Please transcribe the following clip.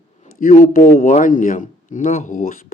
і упованням на Господа.